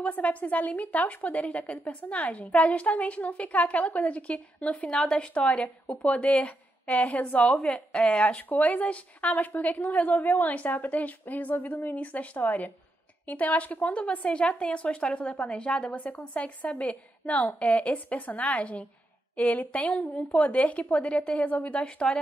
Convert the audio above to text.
Você vai precisar limitar os poderes daquele personagem, pra justamente não ficar aquela coisa de que no final da história o poder resolve as coisas. Ah, mas por que que não resolveu antes? Dava pra ter resolvido no início da história. Então eu acho que quando você já tem a sua história toda planejada, você consegue saber, não, esse personagem, ele tem um poder que poderia ter resolvido a história.